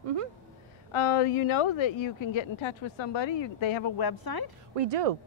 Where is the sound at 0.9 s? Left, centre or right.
Left.